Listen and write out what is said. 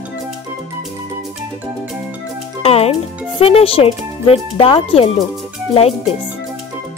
And finish it with dark yellow like this.